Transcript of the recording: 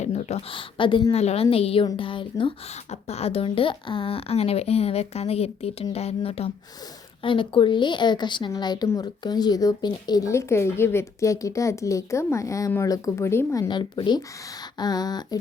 കേട്ടോ. അപ്പോൾ അതിന് നല്ലോണം നെയ്യുണ്ടായിരുന്നു. അപ്പോൾ അതുകൊണ്ട് അങ്ങനെ വെക്കാമെന്ന് കരുതിയിട്ടുണ്ടായിരുന്നു കേട്ടോ. അങ്ങനെ കൊള്ളി കഷ്ണങ്ങളായിട്ട് മുറിക്കുകയും ചെയ്തു. പിന്നെ എല്ല് കഴുകി വൃത്തിയാക്കിയിട്ട് അതിലേക്ക് മുളക് പൊടി, മഞ്ഞൾപ്പൊടി.